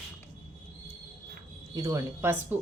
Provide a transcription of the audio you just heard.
ఇదిగోండి పసుపు.